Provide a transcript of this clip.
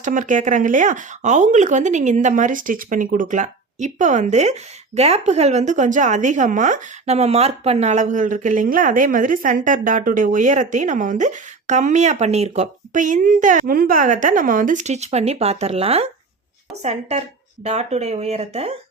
Customer கேட்குறாங்க இல்லையா, அவங்களுக்கு வந்து நீங்கள் இந்த மாதிரி ஸ்டிச் பண்ணி கொடுக்கலாம். இப்போ வந்து கேப்புகள் வந்து கொஞ்சம் அதிகமாக நம்ம மார்க் பண்ண அளவுகள் இருக்குது இல்லைங்களா, அதே மாதிரி சென்டர் டாட்டுடைய உயரத்தையும் நம்ம வந்து கம்மியாக பண்ணியிருக்கோம். இப்போ இந்த முன்பாகத்தை நம்ம வந்து ஸ்டிச் பண்ணி பார்த்துடலாம். சென்டர் டாட்டுடைய உயரத்தை